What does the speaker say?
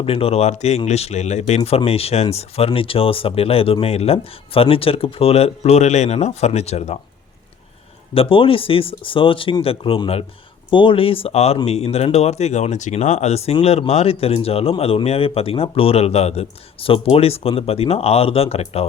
அப்படின்ற ஒரு வார்த்தையே இங்கிலீஷில் இல்லை. இப்போ இன்ஃபர்மேஷன்ஸ், ஃபர்னிச்சர்ஸ் அப்படிலாம் எதுவுமே இல்லை. ஃபர்னிச்சருக்கு ப்ளூரலே என்னென்னா ஃபர்னிச்சர் தான். The police is searching the criminal. Police, army இந்த ரெண்டு வார்த்தையை கவனிச்சிங்கன்னா அது சிங்குலர் மாதிரி தெரிஞ்சாலும் அது உண்மையாகவே பார்த்தீங்கன்னா ப்ளூரல் தான் அது. ஸோ போலீஸ்க்கு வந்து பார்த்திங்கன்னா ஆர் தான் கரெக்டாக.